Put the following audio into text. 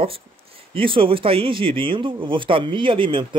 Isso eu vou estar ingerindo, eu vou estar me alimentando.